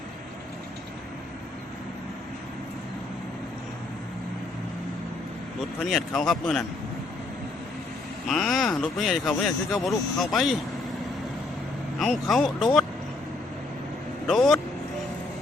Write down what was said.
หลุดพะเนียดเขาครับเมื่อนั้น มาหลุดพะเนียดเขาพะเนียดคือเขาบ่ลูกเข้าไป เอาเขาโดด โดด